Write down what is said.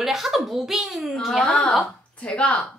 원래 하던 무빙 중에 하나인가? 제가.